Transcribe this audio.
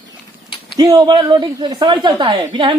3 over loading सवारी चलता है बिना।